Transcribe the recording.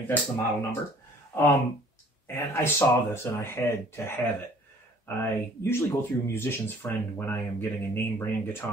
That's the model number. And I saw this and I had to have it. I usually go through Musician's Friend when I am getting a name brand guitar.